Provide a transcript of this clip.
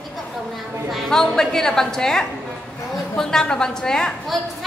Không, bên kia là vàng chóe. Phương Nam là vàng chóe.